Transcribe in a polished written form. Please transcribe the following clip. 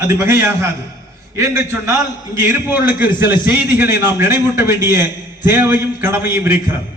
அது மிகையாகாது. என்று சொன்னால் இங்கே இருப்பவர்களுக்கு சில செய்திகளை நாம் நினைவூட்ட வேண்டிய தேவையும் கடமையும் இருக்கிறது.